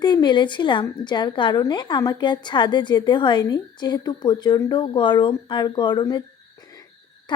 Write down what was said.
মেলেছিলাম, যার কারণে আমাকে আর ছাদে যেতে হয়নি, যেহেতু প্রচণ্ড গরম আর গরমে।